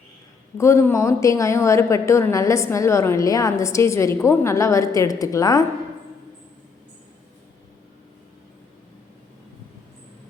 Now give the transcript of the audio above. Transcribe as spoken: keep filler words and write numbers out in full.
கோதுமை மாவும் தேங்காயும் வறுபட்டு ஒரு நல்ல ஸ்மெல் வரும் இல்லையா, அந்த ஸ்டேஜ் வரைக்கும் நல்லா வறுத்து எடுத்துக்கலாம்.